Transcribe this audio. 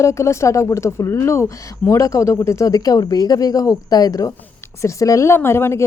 ಬರೋಕ್ಕೆಲ್ಲ start ಆಗಿಬಿಡ್ತು, full ಮೋಡ ಕವ್ದೋಗ್ಬಿಟ್ಟಿತ್ತು. ಅದಕ್ಕೆ ಅವ್ರು ಬೇಗ ಬೇಗ ಹೋಗ್ತಾಯಿದ್ರು. ಸಿರ್ಸಿಲೆಲ್ಲ ಮೆರವಣಿಗೆ.